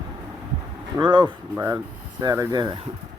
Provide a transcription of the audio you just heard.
ও ভাইয়ের চেহারা।